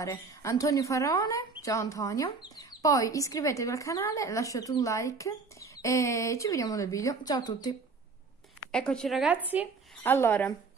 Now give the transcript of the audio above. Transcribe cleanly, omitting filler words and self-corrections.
Antonio Faraone, ciao Antonio. Poi iscrivetevi al canale, lasciate un like e ci vediamo nel video. Ciao a tutti. Eccoci ragazzi. Allora,